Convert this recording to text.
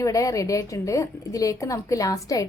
ഇവിടെ റെഡി ആയിട്ടുണ്ട്. ഇതിലേക്ക് നമുക്ക് ലാസ്റ്റായിട്ട്